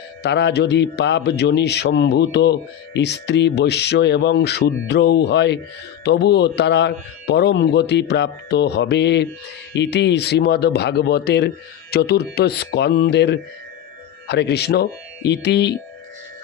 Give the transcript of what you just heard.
তারা যদি পাপ যোনি সম্ভূত স্ত্রী, বৈশ্য এবং শূদ্রও হয়, তবুও তারা পরম গতি প্রাপ্ত হবে। ইতি শ্রীমদ্ভাগবতের চতুর্থ স্কন্ধের, হরে কৃষ্ণ, ইতি।